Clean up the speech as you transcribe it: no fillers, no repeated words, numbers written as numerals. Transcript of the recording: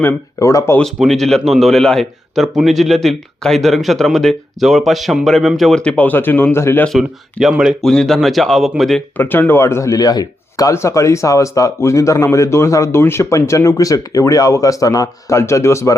mm एवढा पाऊस पुणे जिल्ह्यात नोंदवलेला आहे. तर पुणे जिल्ह्यातील काही धरण क्षेत्रामध्ये जवळपास 100 mmच्या वरती पावसाची नोंद झालेली असून यामुळे उजनी धरणाच्या आवकमध्ये प्रचंड वाढ झालेली आहे. काल सकाळी 6 वाजता उजनी धरणामध्ये 2295 क्युसेक एवढी आवक असताना कालच्या दिवसभरात.